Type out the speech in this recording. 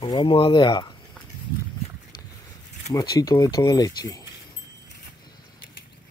Lo vamos a dejar. Un machito de esto de leche.